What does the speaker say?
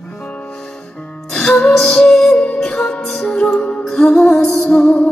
당신 곁으로 가서.